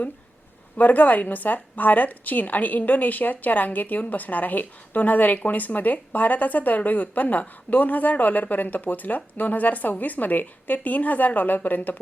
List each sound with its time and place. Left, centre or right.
0.8 s a woman's voice: left